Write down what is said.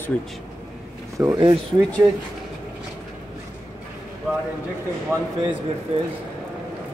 Switch. So air switch it. We are injecting one phase per phase.